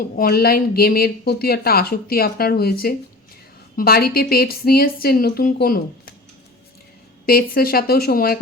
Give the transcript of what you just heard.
Online গেমের প্রতি একটা আসক্তি আপনার হয়েছে। বাড়িতে পেটস নিয়ে এসছেন নতুন কোনো, পেটসের সাথেও সময়।